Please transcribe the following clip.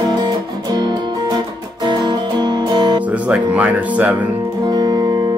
So this is like minor 7.